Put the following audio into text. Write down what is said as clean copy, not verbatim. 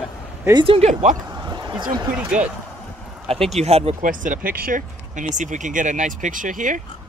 He's doing good. Walk. He's doing pretty good. I think you had requested a picture. Let me see if we can get a nice picture here.